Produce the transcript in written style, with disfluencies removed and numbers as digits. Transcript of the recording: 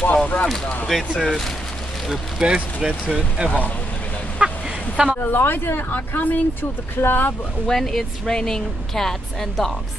Brezel, the best Brezel ever. Some of the Leute are coming to the club when it's raining cats and dogs.